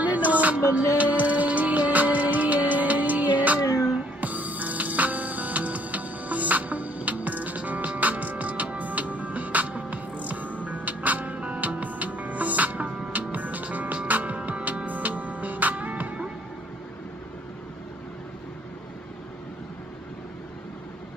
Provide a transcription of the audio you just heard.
On my name.